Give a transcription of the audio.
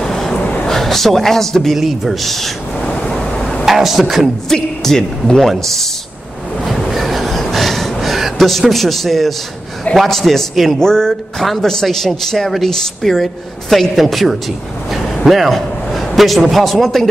So as the believers, as the convicted ones, the scripture says, watch this, in word, conversation, charity, spirit, faith, and purity. Now, Bishop and Apostle, one thing